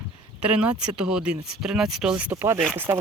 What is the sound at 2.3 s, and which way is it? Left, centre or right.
Speech, right.